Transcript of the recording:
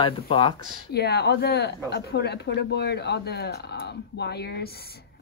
The box. Yeah, all the protoboard, all the wires.